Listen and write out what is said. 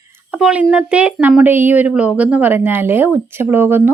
അപ്പോൾ ഇന്നത്തെ നമ്മുടെ ഈ ഒരു വ്ളോഗെന്ന് പറഞ്ഞാൽ ഉച്ച വ്ളോഗെന്നോ.